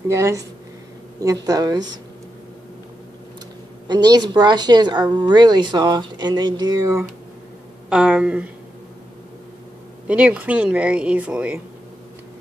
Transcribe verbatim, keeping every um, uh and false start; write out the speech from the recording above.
I guess. You get those. And these brushes are really soft, and they do, um, they do clean very easily.